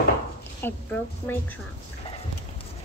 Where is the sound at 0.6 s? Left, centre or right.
Centre.